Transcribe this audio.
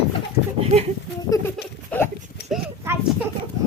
Kaç.